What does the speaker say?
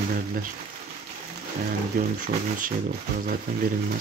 Gönderdiler. Yani görmüş olduğunuz şeyde o para zaten verilmez.